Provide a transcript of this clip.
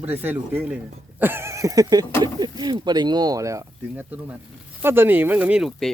บ่ได้ใส่ลูกเตะเลย บ่ได้โง่แล้ว ถึงอัตโนมัติ ก็ตัวนี้มันก็มีลูกเตะ